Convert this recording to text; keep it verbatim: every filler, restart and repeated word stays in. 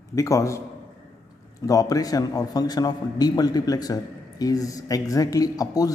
Because the operation or function of demultiplexer is exactly opposite.